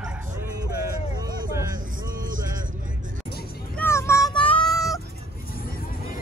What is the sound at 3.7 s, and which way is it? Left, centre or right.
Child singing, centre.